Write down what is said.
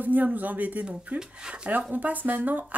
Venir nous embêter non plus. Alors on passe maintenant.